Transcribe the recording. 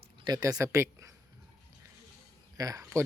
แล้วแต่สเปค ก็พอ